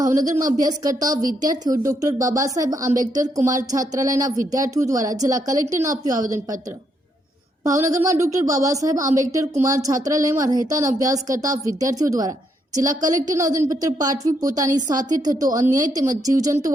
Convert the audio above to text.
ભાવનગરમાં અભ્યાસ કરતા વિદ્યાર્થીઓ ડોક્ટર બાબા સાહેબ આંબેડકર કુમાર છાત્રાલયના વિદ્યાર્થીઓ દ્વારા જિલ્લા કલેક્ટરને આપ્યું આવેદનપત્ર. ભાવનગરમાં ડોક્ટર બાબા સાહેબ આંબેડકર કુમાર છાત્રાલયમાં રહેતા અને અભ્યાસ કરતા વિદ્યાર્થીઓ દ્વારા જિલ્લા કલેક્ટરને આવેદનપત્ર પાઠવી પોતાની સાથે થતો અન્યાય તેમજ જીવજંતુ.